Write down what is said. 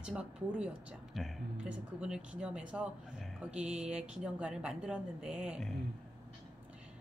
마지막 보루였죠. 예. 그래서 그분을 기념해서 예. 거기에 기념관을 만들었는데 예.